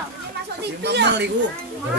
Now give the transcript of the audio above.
Masuk TV ya. Iku.